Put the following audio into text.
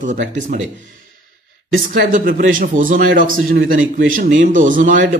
Practice ಮಾಡಿ. Describe the preparation of ozonoid oxygen with an equation. Name the ozonoid